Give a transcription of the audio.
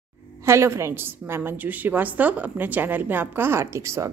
Hello friends, मैं मंजू श्रीवास्तव अपने channel में आपका हार्दिक स्वागत।